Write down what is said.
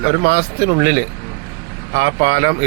ഒരു മാസത്തിനുള്ളിൽ ആ പാലം.